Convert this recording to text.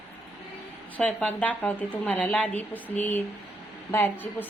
स्वयंपाक दाखवते तुम्हाला. लादी पुसली, बाहेरची पुसली.